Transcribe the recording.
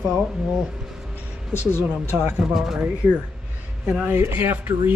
Out, and this is what I'm talking about right here. And I have to